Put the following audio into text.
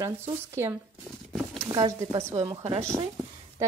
Французские. Каждый по-своему хороши.